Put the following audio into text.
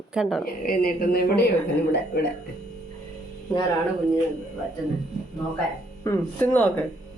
കണ്ടോ? എന്നിട്ടൊന്ന് ഇവിടെ വെക്കുന്നു, ഇവിടെ ഇവിടെ ഞാനാണ് കുഞ്ഞിന് പറ്റുന്നത് നോക്കാൻ. തിന്നോക്ക്.